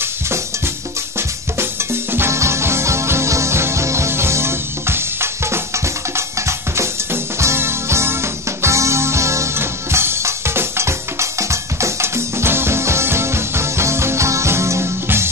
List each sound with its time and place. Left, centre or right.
2.1 s music: right
6.1 s drum: right
7.3 s music: right